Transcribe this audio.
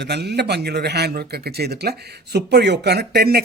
നല്ല ഭംഗിയുള്ള ഒരു ഹാൻഡ് വർക്ക് ഒക്കെ ചെയ്തിട്ടുള്ള സൂപ്പർ യോക്കാണ്. 10.